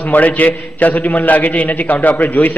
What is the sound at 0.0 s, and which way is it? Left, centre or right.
A man's voice, left.